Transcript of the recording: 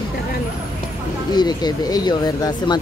Mire qué bello, ¿verdad? Se